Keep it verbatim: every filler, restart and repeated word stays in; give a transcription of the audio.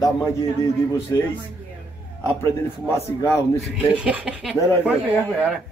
Da mãe de, de, de vocês, aprendendo a fumar cigarro nesse tempo. Não era? Foi mesmo, era.